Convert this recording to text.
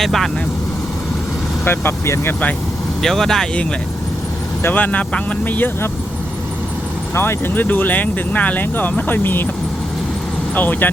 ล้บ้านนะครับ ค่อยปรับเปลี่ยนกันไป เดี๋ยวก็ได้เองแหละ แต่ว่านาปังมันไม่เยอะครับ น้อยถึงฤดูแล้งถึงหน้าแล้งก็ไม่ค่อยมีครับ เอาจะ